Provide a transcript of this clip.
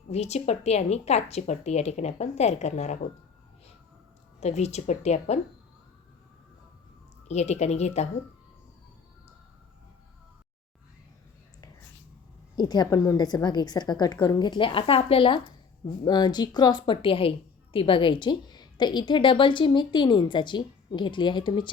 व्हीची पट्टी आणि काचची पट्टी या ठिकाणी आपण तयार करणार आहोत. तर व्हीची पट्टी आपण या ठिकाणी घेत आहोत. इथे आपण मोंड्याचा भाग एकसारखा कट करून घेतला. आता आपल्याला जी क्रॉस पट्टी आहे ती बघायची. तर इथे डबलची मी 3 इंचाची घेतली आहे, तुम्ही.